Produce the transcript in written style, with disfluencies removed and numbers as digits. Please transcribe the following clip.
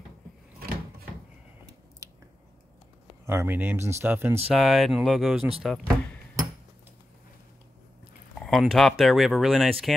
Army names and stuff inside and logos and stuff. On top there, we have a really nice